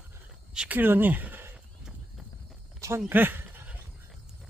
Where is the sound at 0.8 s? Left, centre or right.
Right.